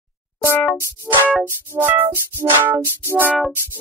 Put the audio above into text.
(no speech)